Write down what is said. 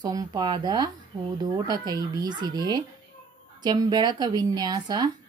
ಸೊಂಪಾದ ಹೂದೋಟ ಕೈ ಬೀಸಿದೆ, ಚೆಂಬೆಳಕ ವಿನ್ಯಾಸ.